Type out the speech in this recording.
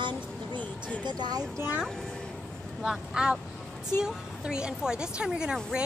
And 3. Take a dive down. Walk out. 2, 3, and 4. This time you're going to